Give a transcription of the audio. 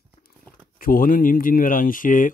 조헌은 임진왜란 시에